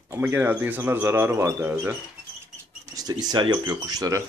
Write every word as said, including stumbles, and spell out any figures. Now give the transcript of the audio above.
Ama genelde insanlar zararı var derdi. İşte ishal yapıyor kuşları.